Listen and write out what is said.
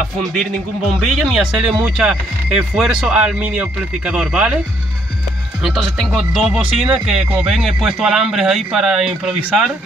Fundir ningún bombillo ni hacerle mucho esfuerzo al mini amplificador, ¿vale? Entonces tengo dos bocinas que, como ven, he puesto alambres ahí para improvisar.